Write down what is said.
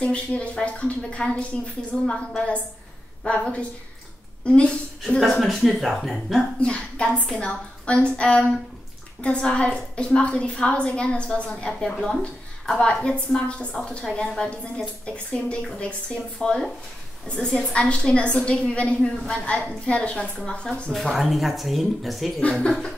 Schwierig, weil ich konnte mir keine richtigen Frisur machen, weil das war wirklich nicht... Was man Schnittlauch nennt, ne? Ja, ganz genau. Und das war halt, ich mochte die Farbe sehr gerne, das war so ein Erdbeerblond. Aber jetzt mag ich das auch total gerne, weil die sind jetzt extrem dick und extrem voll. Es ist jetzt, eine Strähne ist so dick, wie wenn ich mir mit meinem alten Pferdeschwanz gemacht habe. So. Und vor allen Dingen hat sie hinten, das seht ihr ja nicht,